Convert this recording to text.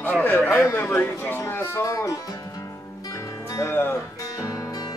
I remember you teaching me that song and.